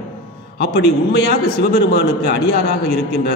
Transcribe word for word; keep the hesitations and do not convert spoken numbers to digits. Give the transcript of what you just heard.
அப்படி உண்மையாக சிவபெருமானுக்கு அடியாராக இருக்கின்ற